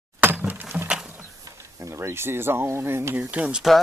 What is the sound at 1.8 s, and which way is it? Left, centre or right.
Speech, right.